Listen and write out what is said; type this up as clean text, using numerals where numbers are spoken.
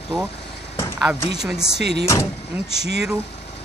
A vítima desferiu um tiro.